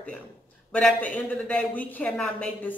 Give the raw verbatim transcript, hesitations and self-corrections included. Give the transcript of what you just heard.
Them. But at the end of the day, we cannot make this.